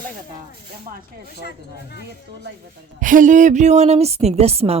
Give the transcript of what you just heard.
Hello everyone, আমি স্নিগ্ধাস মা।